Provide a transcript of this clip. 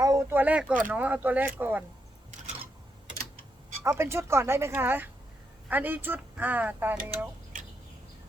เอาตัวแรกก่อนเนาะเอาตัวแรกก่อน เอาเป็นชุดก่อนได้ไหมคะ อันนี้ชุดตายแล้ว